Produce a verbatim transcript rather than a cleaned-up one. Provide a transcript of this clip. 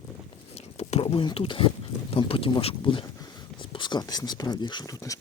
Попробуємо тут. Там потім важко буде спускатись насправді, якщо тут не.